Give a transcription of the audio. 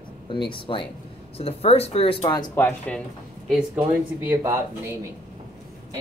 Let me explain. So the first free response question is going to be about naming.